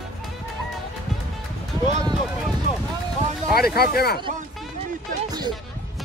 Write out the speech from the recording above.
Gut so, gut so. Hadi, komm, geh mal. Kannst in die Mitte gehen.